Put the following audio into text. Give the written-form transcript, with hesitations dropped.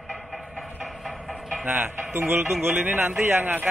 Nah, tunggul-tunggul ini nanti yang akan